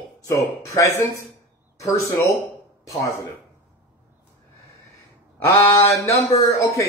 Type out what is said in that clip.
So present, personal, positive. Okay,